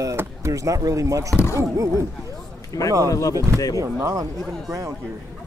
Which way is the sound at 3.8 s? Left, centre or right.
Right.